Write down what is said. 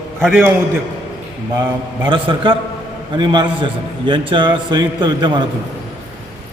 खादी ग्रामोद्योग भारत सरकार आणि महाराष्ट्र शासन यांच्या संयुक्त विद्यमानातून.